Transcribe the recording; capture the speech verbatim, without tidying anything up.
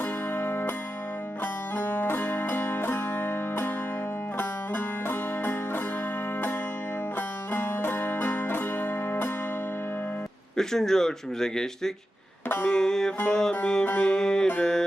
Üçüncü ölçümüze geçtik. Mi, fa, mi, mi, re.